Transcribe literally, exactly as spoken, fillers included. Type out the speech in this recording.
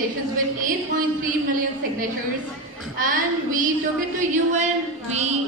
With eight point three million signatures, and we took it to U N. We